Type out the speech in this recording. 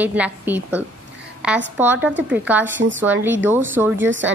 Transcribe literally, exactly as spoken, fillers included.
Eight lakh people. As part of the precautions, only those soldiers and